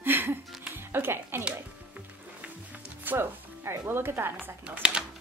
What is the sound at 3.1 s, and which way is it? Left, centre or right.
Music, right.